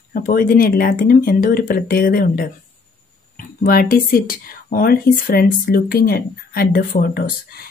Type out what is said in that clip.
അപ്പോൾ ഇതിനെല്ലാത്തിനും എന്തോ ഒരു പ്രത്യേകതയുണ്ട്. What is it? All his friends looking at the photos.